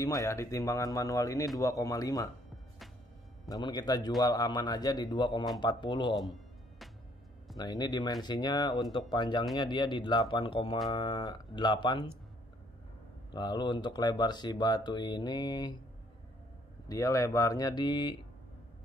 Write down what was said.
Ya, di timbangan manual ini 2,5. Namun kita jual aman aja di 2,40 Om. Nah, ini dimensinya untuk panjangnya dia di 8,8. Lalu untuk lebar si batu ini dia lebarnya di